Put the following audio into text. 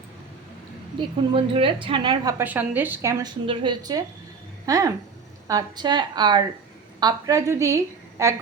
দেখুন বন্ধুরা, ছানার ভাপা সন্দেশ কেমন সুন্দর হয়েছে। হ্যাঁ, আচ্ছা, আর আপনারা যদি এক